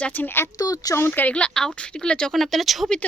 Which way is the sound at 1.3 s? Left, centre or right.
Left.